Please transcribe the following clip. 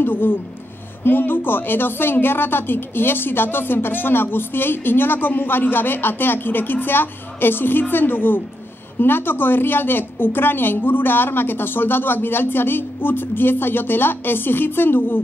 Dugu. Munduko edozein gerratatik ihesi datozen pertsona guztiei inolako mugarik gabe ateak irekitzea exijitzen dugu. NATOko herrialdeek Ukrania ingurura armak eta soldaduak bidaltzeari utz diezaiotela exijitzen dugu.